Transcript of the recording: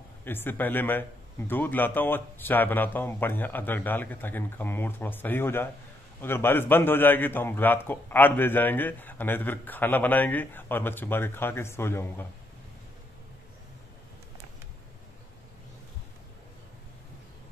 इससे पहले मैं दूध लाता हूँ और चाय बनाता हूँ बढ़िया अदरक डाल के, ताकि इनका मूड थोड़ा सही हो जाए। अगर बारिश बंद हो जाएगी तो हम रात को 8 बजे जाएंगे, और नहीं तो फिर खाना बनाएंगे और मैं चुपा के खा के सो जाऊंगा।